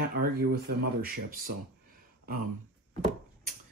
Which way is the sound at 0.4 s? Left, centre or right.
Right.